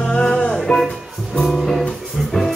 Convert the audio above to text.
(no speech)